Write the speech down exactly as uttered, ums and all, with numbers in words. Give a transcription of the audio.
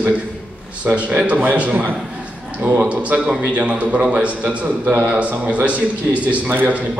Саша, это моя жена. Вот, вот в таком виде она добралась до, до самой засидки, естественно, наверх не